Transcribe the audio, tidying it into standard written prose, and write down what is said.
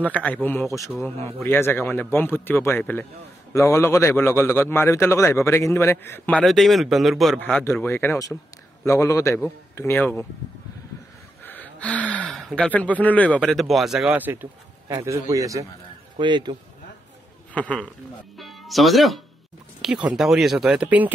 আপোনালোকে আহিব, মই কৈছোঁ বঢ়িয়া জেগা, মানে বম ফূৰ্তি পাব আহি পেলাই। লগৰ লগত আহিব, লগৰ লগত, মা দেউতাৰ লগত আহিব পাৰে, কিন্তু মানে মা দেউতাই ইমান উঠব নোৱাৰিব আৰু ভাত ধৰিব, সেইকাৰণে কৈছোঁ লগৰ লগত আহিব, ধুনীয়া পাব। গাৰ্লফ্ৰেণ্ড বয়ফ্ৰেণ্ড লৈ আহিব পাৰে, এইটো বহা জেগাও আছে, এইটো সিহঁতে য'ত বহি আছে কৈ এইটো। समझ रहे हो? কি ঘণ্টা কৰি আছ তই? এটা পেইন।